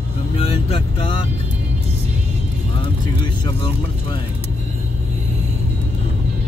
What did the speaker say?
Jsem měl jen tak tak. Mám si když jsem byl mrtvý.